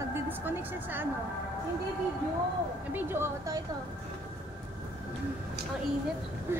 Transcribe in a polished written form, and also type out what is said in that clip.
Nagdi-disconnect siya sa ano. Hindi video. Video, oh, ito. Ang init.